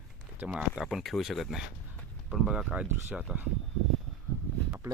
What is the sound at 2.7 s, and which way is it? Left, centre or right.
Speech, right.